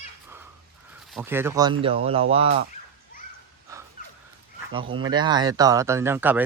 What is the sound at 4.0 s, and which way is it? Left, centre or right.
Dog, left.